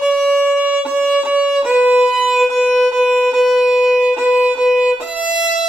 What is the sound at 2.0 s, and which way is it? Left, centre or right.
Music, centre.